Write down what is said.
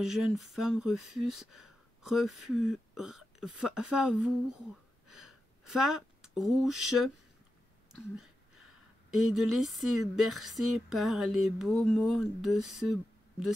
Jeune femme refuse farouche et de laisser bercer par les beaux mots de